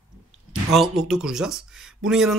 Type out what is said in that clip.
Outlook'ta kuracağız. Bunun yanında